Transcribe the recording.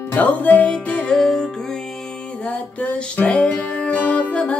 Though they did agree that the slayer of the